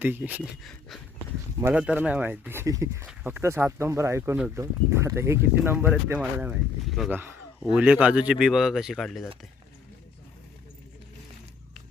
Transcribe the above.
ती मला तर नाही माहिती, फक्त 7 नंबर ऐकून होतो. आता हे किती नंबर आहेत ते मला नाही माहिती. बघा, ओले काजूची बी बघा कशी काढली जाते.